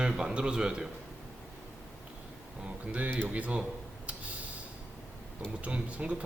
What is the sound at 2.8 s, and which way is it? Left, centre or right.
Speech, right.